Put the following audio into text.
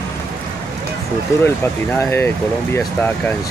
Futuro del patinaje de Colombia está acá en